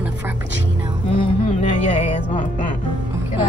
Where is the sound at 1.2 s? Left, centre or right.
Left.